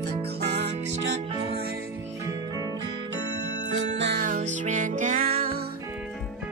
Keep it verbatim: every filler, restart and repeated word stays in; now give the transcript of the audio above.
The clock struck one. The mouse ran down.